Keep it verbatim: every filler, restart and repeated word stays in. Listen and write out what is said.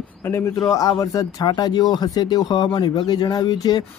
અને મિત્રો, આ વરસાદ છાંટા જેવો હશે તેવું હવામાન વિભાગે જણાવ્યું છે.